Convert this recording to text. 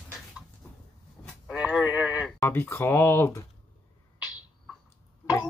Okay, hurry, hurry, hurry. Bobby called.